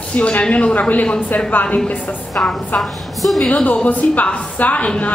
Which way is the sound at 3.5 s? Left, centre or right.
Left.